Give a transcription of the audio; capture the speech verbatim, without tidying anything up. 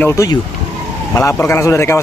nol tujuh melaporkan langsung dari kawasan.